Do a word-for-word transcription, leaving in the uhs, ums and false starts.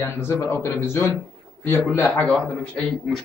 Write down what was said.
يعني ريسيفر أو تلفزيون، هي كلها حاجة واحدة، مفيش اي مشكلة.